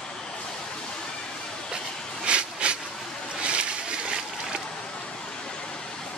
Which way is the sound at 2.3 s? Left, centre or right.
Right.